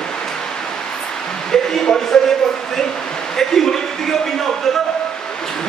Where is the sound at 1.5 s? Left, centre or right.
Centre.